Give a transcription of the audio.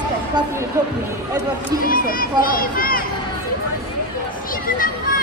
Katrin Köpling, Edward Peterson, Holland.